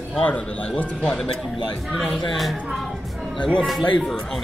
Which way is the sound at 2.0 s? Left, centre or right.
Centre.